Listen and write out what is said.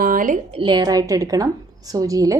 4 ലെയറായിട്ട് എടുക്കണം സൂചിയിൽ.